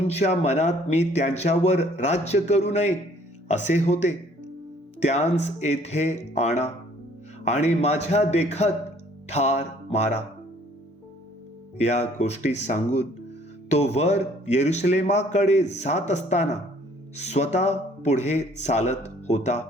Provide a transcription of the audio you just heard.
च्या मनात मी त्यांच्यावर राज्य करू नये असे होते. त्यांस येथे आणा आणि माझ्या देखत ठार मारा. या गोष्टी सांगून तो वर येरुशलेमाकडे जात असताना स्वतः पुढे चालत होता.